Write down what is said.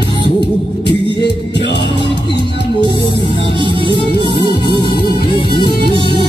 소 뒤에 병을 끼냐 못나무.